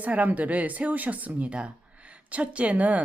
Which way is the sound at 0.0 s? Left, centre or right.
Right.